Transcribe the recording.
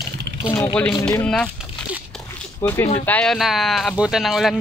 Kumukulimlim na. Buti hindi tayo na abutan ng ulan.